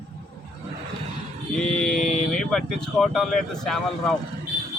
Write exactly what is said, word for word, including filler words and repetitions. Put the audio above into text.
ఏమీ పట్టించుకోవటం లేదు శ్యామలరావు.